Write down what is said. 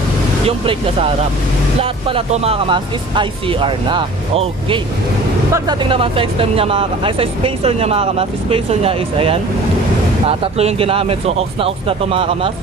Yung brake niya sa harap. Lahat pala to mga kamas is ICR na. Okay. Pagdating naman sa stem niya sa spacer niya mga kamas, spacer niya is ayan. Tatlo yung ginamit. So ox na ox na to mga kamas.